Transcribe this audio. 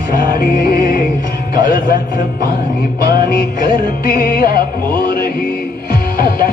साडी काळजाचं पाणी पाणी करती या पोरही. आता.